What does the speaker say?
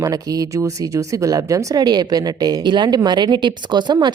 మనకి juicy juicy gulab jams ready అయిపోయినట్టే. ఇలాంటి మరిన్ని టిప్స్ కోసం మా